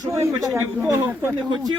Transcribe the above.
Вибачення в того, хто не хотів.